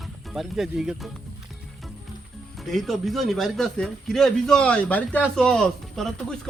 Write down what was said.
বাড়িতে দিয়ে গেতো। এই তো বিজয় নি বাড়িতে আছে। কিরে বিজয়, বাড়িতে আসস? তোরা তো কুছ।